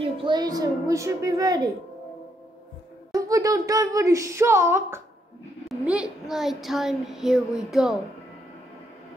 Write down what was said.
Players, and we should be ready. If we don't die for the shock. Midnight time, here we go.